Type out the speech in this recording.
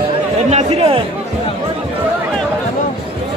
Nasir.